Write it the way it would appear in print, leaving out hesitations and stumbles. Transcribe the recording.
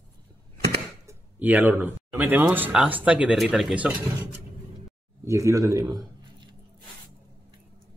Y al horno. Lo metemos hasta que derrita el queso. Y aquí lo tendremos.